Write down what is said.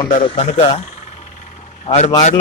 ఉంటారు. కనుక ఆడి మాటలు.